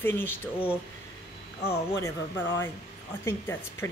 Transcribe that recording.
Finished or oh whatever, but I think that's pretty.